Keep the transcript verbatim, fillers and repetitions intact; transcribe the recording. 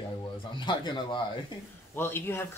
I was. I'm not gonna lie. Well, if you have